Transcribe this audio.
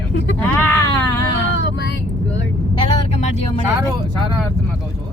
હા. Oh my God. પહેલા વાર કે મારા જેવા મળે. સારા અર્થમાં કહું છું.